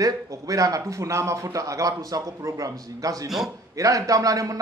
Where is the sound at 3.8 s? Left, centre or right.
Right.